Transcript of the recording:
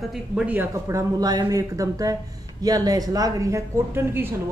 कति बढ़िया कपड़ा, मुलायम एकदम तै। या लेस लाग रही है, कॉटन की सलवार।